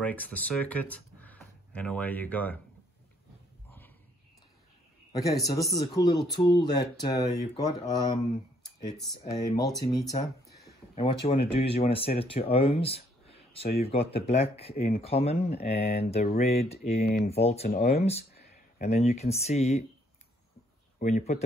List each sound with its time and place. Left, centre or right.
0.0 s speech: centre
5.1 s speech: centre
9.8 s speech: centre
10.5 s a sound: left
11.1 s speech: centre
21.0 s speech: centre